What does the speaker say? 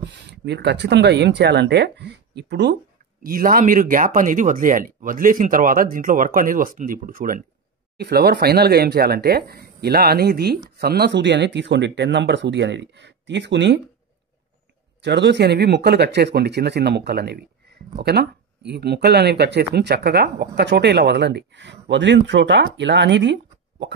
మీరు ఖచ్చితంగా ఏం చేయాలంటే ఇప్పుడు ఇలా మీరు గ్యాప్ అనేది వదిలేయాలి. వదిలేసిన తర్వాత దీంట్లో వర్క్ అనేది వస్తుంది. ఇప్పుడు చూడండి, ఈ ఫ్లవర్ ఫైనల్గా ఏం చేయాలంటే ఇలా అనేది సన్న సూది అనేది తీసుకోండి, 10 నంబర్ సూది అనేది తీసుకుని జర్దోసి అనేవి ముక్కలు కట్ చేసుకోండి, చిన్న చిన్న ముక్కలు అనేవి. ఓకేనా? ఈ ముక్కలు అనేవి కట్ చేసుకుని చక్కగా ఒక్క చోట ఇలా వదలండి. వదిలిన చోట ఇలా అనేది ఒక